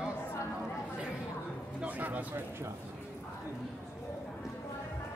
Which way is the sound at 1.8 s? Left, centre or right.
Right.